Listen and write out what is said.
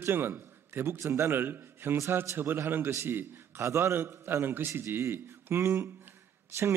결정은 대북 전단을 형사처벌하는 것이 과도하다는 것이지 국민 생명.